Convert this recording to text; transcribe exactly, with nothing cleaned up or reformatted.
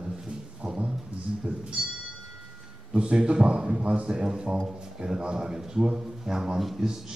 Eine fünf Komma sieben. Das zehnte Paar im Preis der R und V Generalagentur Hermann ist.